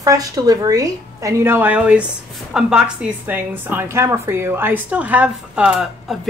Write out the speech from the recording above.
Fresh delivery, and you know I always unbox these things on camera for you. I still have a